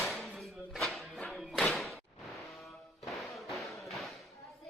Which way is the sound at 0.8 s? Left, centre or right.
Centre.